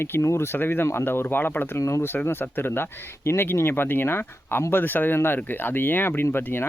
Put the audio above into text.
இன்றைக்கி 100% அந்த ஒரு வாழைப்பழத்தில் 100% சத்து இருந்தால் இன்றைக்கி நீங்கள் பார்த்தீங்கன்னா 50% தான் இருக்குது. அது ஏன் அப்படின்னு பார்த்தீங்கன்னா,